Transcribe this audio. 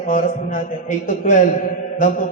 Oras po natin, 8 to 12 lang po.